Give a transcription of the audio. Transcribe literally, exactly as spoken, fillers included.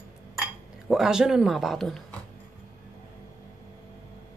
واعجنهم مع بعضهم.